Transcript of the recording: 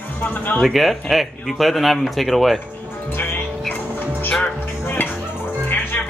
Is it good? Hey, if you play with the knife, I'm gonna take it away. Sure. Here's your